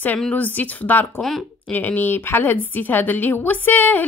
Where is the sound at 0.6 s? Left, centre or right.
Centre.